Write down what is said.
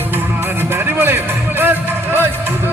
അടിപൊളി.